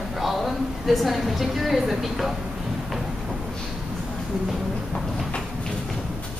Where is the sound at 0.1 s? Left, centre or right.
Centre.